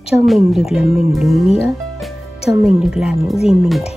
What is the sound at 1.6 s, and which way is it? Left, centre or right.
Music, centre.